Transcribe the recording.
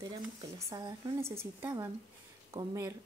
Enteramos que las hadas no necesitaban comer.